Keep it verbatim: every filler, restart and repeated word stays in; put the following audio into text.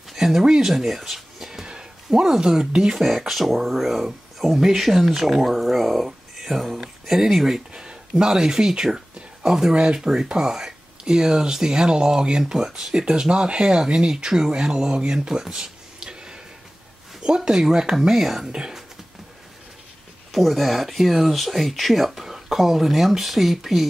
And the reason is, one of the defects or uh, omissions or uh, uh, at any rate, not a feature of the Raspberry Pi is the analog inputs. It does not have any true analog inputs. What they recommend for that is a chip called an M C P.